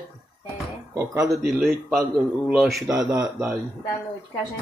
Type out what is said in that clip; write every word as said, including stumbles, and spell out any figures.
É. Cocada de leite para o lanche da, da, da, Da noite que a gente.